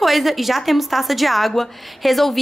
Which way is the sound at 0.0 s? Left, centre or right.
Centre.